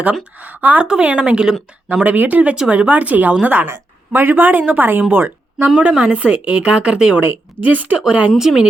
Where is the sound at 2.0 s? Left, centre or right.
Right.